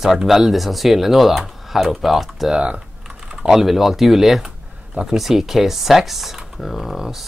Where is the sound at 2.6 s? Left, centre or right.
Right.